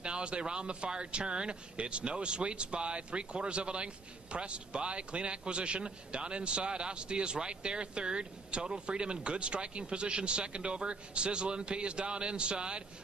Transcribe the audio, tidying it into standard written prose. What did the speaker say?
Now as they round the far turn, it's No Sweets by 3/4 of a length, pressed by Clean Acquisition. Down inside, Asti is right there third. Total Freedom in good striking position second over. Sizzlin' P is down inside.